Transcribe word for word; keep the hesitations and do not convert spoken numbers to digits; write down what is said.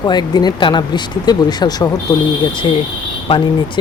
কয়েকদিনের টানা বৃষ্টিতে বরিশাল শহর তলিয়ে গেছে পানির নিচে।